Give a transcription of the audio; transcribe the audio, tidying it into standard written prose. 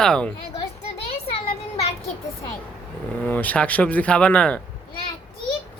হ্যাঁ, গোস্ত দিয়ে সারাদিন ভাত খেতে চাই। ও, শাকসবজি খাবা না? না, কি।